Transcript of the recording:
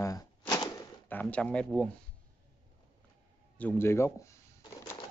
800 mét vuông, dùng dưới gốc.